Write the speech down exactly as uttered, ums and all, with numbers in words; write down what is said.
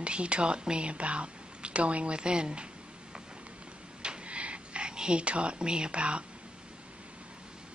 And he taught me about going within. And he taught me about.